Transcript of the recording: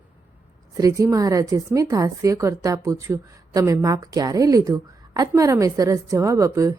શ્રીજી મહારાજે સ્મિત હાસ્ય કરતા પૂછ્યું, તમે માપ ક્યારે લીધું? આત્મારામે સરસ જવાબ આપ્યો.